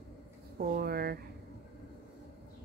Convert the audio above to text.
Or.